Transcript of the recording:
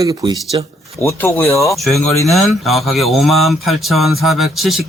여기 보이시죠? 오토고요. 주행거리는 정확하게 58,470.